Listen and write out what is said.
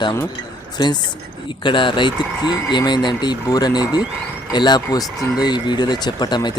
Friends, ఇక్కడ రైతుకి ఏమైందంటే ఈ బోర్ అనేది ఎలా పోస్తుందో ఈ వీడియోలో చెప్పటం అయితే.